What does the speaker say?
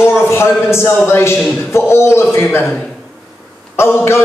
Of hope and salvation for all of humanity. I will go.